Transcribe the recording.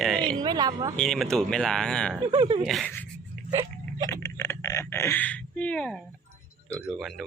ไม่รับวะ ที่นี่มันตูดไม่ล้างอ่ะ ดูดูมันดู